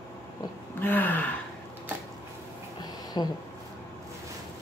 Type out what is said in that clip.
Ah.